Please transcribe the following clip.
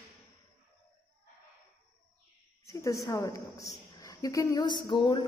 See, this is how it looks. You can use gold,